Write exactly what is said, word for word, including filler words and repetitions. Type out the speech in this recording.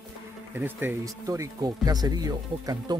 En este histórico caserío o cantón.